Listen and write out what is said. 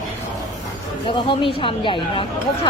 แล้วก็เขามีชามใหญ่นะพวกชาม